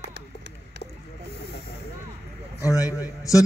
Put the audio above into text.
All right. So.